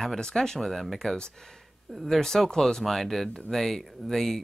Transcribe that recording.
Have a discussion with them because they're so closed-minded. They